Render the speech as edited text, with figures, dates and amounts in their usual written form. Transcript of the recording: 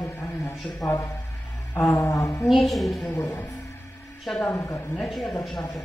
Pani na przykład nici liftingujące. Siadamy w gabinecie, ja zaczynam.